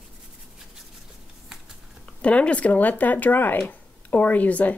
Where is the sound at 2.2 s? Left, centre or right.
Centre.